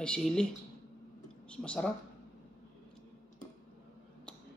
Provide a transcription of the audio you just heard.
May sili. Mas masarap.